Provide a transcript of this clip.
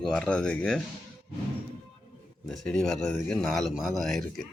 வர்றதுக்கு, இந்த செடி வர்றதுக்கு 4 மாதம் ஆயிருக்கு.